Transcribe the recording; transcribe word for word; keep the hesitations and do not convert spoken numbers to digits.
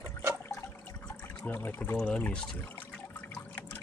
It's not like the gold I'm used to.